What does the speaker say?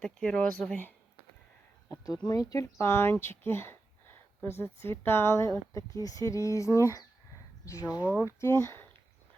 Такий розовий. А тут мої тюльпанчики позацвітали, от такі всі різні, жовті.